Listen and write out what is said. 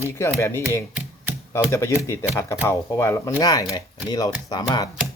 มีเครื่องแบบนี้เอง เราจะไปยึดติดแต่ผัดกะเพราเพราะว่ามันง่ายไง อันนี้เราสามารถ